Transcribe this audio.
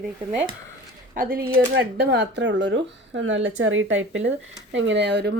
ചെയ്തേക്കുന്നത്. അതിൽ ഈ ഒരു റെഡ് മാത്രമേ ഉള്ളൊരു നല്ല ചെറിയ ടൈപ്പിൽ ഇങ്ങനെ ഒരു.